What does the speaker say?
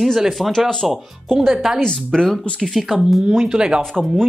Cinza elefante, olha só, com detalhes brancos que fica muito legal, fica muito